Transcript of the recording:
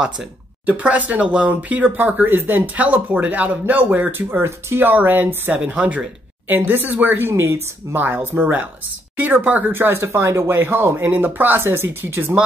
Watson. Depressed and alone, Peter Parker is then teleported out of nowhere to Earth TRN 700. And this is where he meets Miles Morales. Peter Parker tries to find a way home, and in the process he teaches